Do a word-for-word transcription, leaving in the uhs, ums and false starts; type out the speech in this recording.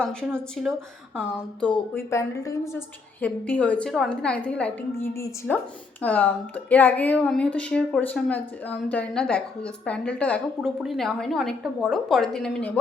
Function হচ্ছিলো, তো ওই প্যান্ডেলটা কিন্তু জাস্ট হেভি হয়েছিল। অনেকদিন আগে থেকে লাইটিং দিয়ে দিয়েছিল। তো এর আগেও আমি হয়তো শেয়ার করেছিলাম, আমি জানি না। দেখো জাস্ট প্যান্ডেলটা দেখো, পুরোপুরি নেওয়া হয়নি, অনেকটা বড়, পরের দিন আমি নেবো।